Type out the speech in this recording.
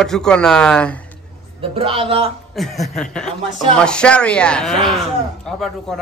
Tuko na The brother Macharia. Hapa tuko.